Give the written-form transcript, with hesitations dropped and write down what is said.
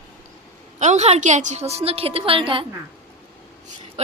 ওরকম খাওয়ার কি আছে? কত সুন্দর খেতে ফলটা। না।